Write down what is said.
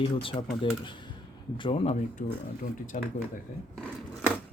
এই হচ্ছে আপনাদের ড্রোন। আমি একটু ড্রোনটি চালু করে দেখাই।